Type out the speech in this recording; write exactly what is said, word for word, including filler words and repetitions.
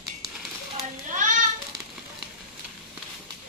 Ala!